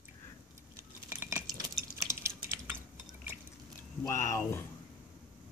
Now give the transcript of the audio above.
Wow.